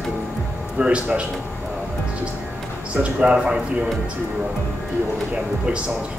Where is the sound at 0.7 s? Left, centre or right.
Centre.